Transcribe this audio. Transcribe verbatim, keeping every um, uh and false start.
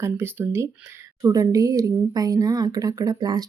కనిపిస్తుంది. చూడండి, రింగ్ పైన అక్కడక్కడ ప్లాస్టిక్.